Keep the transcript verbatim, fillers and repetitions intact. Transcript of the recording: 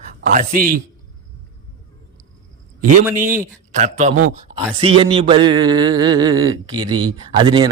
అసి ఏమని? తత్వము అసి అని బల్కిరి. అది నేను.